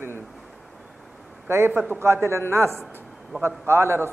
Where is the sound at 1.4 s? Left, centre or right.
Right.